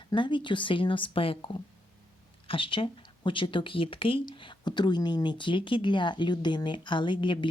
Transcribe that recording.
навіть у сильну спеку. А ще очиток їдкий, отруйний не тільки для людини, але й для